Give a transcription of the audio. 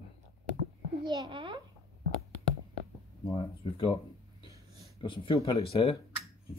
Yeah. Right, so we've got some fuel pellets there, some